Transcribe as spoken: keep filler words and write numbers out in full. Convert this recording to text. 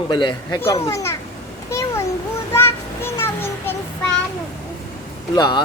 ไปเลย ให้กล้อง พี่วุนอ่ะ พี่วุนพูดว่าพี่นาวินเป็นแฟนหนู เหรอ?